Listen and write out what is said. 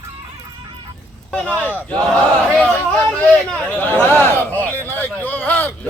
Murali Naik Johar.